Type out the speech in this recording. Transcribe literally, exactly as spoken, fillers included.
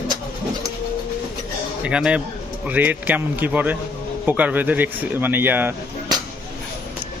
এখানে রেট কেমন কি পড়ে প্রকারভেদে, মানে ইয়া।